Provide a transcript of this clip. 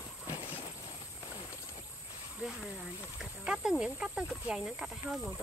វាហើយកាត់ទៅនាងកាត់ទៅប្រៃហ្នឹងកាត់ទៅហើយហ្មង។